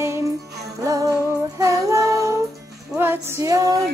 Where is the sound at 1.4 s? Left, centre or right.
Right.